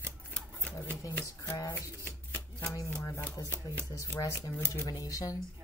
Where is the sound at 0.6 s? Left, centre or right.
Left.